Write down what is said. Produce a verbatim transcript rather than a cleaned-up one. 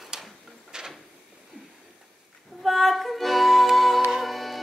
В окно.